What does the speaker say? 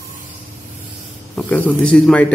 Okay, so this is my